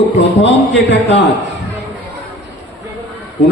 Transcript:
প্রথম যেটা কাজ।